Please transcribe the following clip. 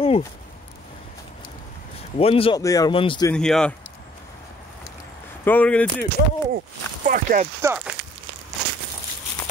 Oh, one's up there, one's down here. What we're gonna do? Oh, fuck a duck!